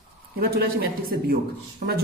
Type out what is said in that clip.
এবার চলে আসি ম্যাট্রিক্সের বিয়োগ। আমরা।